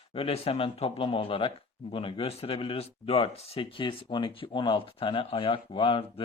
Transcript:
Öyleyse hemen toplam olarak bunu gösterebiliriz. 4, 8, 12, 16 tane ayak vardır.